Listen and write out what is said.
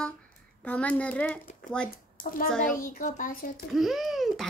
밤하늘을 보았어요. 엄마, 나 이거 마셔도.